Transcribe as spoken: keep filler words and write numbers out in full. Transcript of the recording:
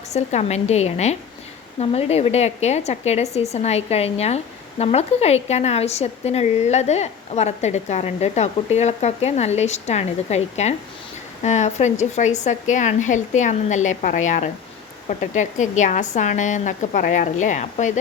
ബോക്സിൽ കമൻറ്റ് ചെയ്യണേ. നമ്മളുടെ ഇവിടെയൊക്കെ ചക്കയുടെ സീസൺ ആയി കഴിഞ്ഞാൽ നമ്മൾക്ക് കഴിക്കാൻ ആവശ്യത്തിനുള്ളത് വറുത്തെടുക്കാറുണ്ട് കേട്ടോ. കുട്ടികൾക്കൊക്കെ നല്ല ഇഷ്ടമാണിത് കഴിക്കാൻ. ഫ്രഞ്ച് ഫ്രൈസൊക്കെ അൺഹെൽത്തി ആണെന്നല്ലേ പറയാറ്, പൊട്ടറ്റോ ഒക്കെ ഗ്യാസാണ് എന്നൊക്കെ പറയാറില്ലേ. അപ്പോൾ ഇത്.